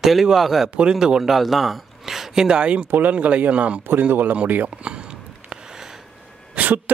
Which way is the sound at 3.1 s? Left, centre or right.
Right.